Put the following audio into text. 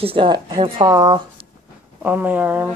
She's got her paw on my arm.